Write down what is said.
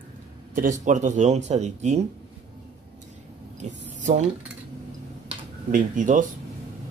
3/4 de onza de gin, que son 22.